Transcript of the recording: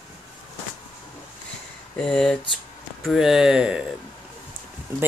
Tu peux.